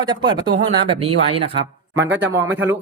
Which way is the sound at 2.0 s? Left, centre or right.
Right.